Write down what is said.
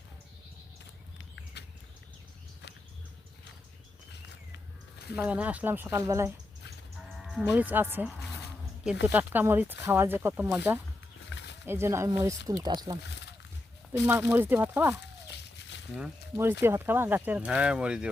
বাগানে আসলাম সকালবেলায়, মরিচ আছে কিন্তু টাটকা মরিচ খাওয়া যে কত মজা, এই জন্য আমি মরিচ তুলতে আসলাম। তুমি মরিচ দিয়ে ভাত খাবা? মরিচ দিয়ে ভাত খাবা গাছের? হ্যাঁ, মরিচ দিয়ে।